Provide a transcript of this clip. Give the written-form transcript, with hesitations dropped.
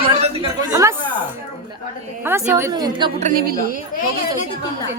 ಅಮ್ಮ, ನಿಂತ್ಕೊಬಿಟ್ರೆ ನೀವಿಲ್ಲಿ.